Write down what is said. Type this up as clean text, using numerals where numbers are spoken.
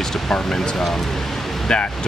Department. That